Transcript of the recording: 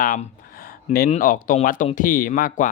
าม เน้นออกตรงวัดตรงที่มากกว่า